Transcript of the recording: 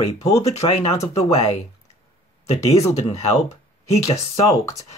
Pulled the train out of the way. The diesel didn't help. He just sulked.